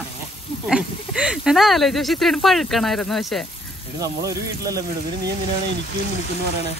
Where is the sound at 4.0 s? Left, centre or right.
Centre.